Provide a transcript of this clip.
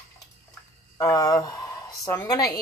So I'm going to